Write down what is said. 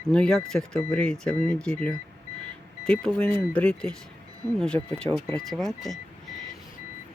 Ну як це хто бриється в неділю? Ти повинен бритись. Він вже почав працювати.